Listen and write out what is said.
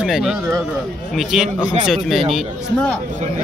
80 285. اسمع.